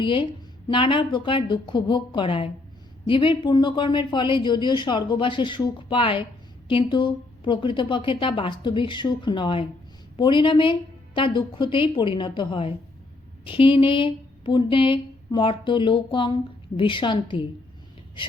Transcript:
নানা প্রকার দুঃখভোগ করায়। জীবের পুণ্যকর্মের ফলে যদিও স্বর্গবাসে সুখ পায়, কিন্তু প্রকৃতপক্ষে তা বাস্তবিক সুখ নয়, পরিণামে তা দুঃখতেই পরিণত হয়। ক্ষীণে পুণ্যে মর্তলোকং বিশন্তি।